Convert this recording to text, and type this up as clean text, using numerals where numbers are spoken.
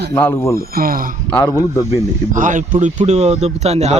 4 బళ్ళు. 6 బళ్ళు దొబ్బింది. ఇప్పుడు దొబ్బుతుంది.